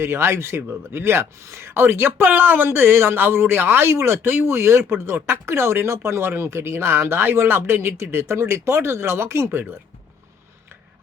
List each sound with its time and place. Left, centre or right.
0.0 s speech: right